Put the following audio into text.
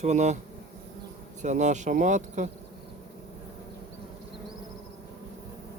Вона, ця наша матка.